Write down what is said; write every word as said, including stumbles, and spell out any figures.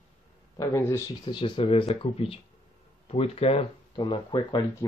Tak więc jeśli chcecie sobie zakupić płytkę, to na QueQuality.